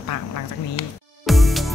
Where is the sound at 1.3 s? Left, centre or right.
Centre.